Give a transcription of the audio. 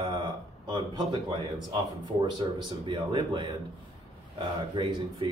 On public lands, often Forest Service and BLM land, grazing fee.